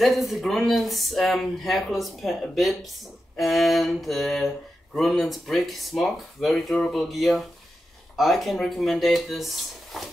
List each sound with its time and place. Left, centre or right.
0.0 s speech: centre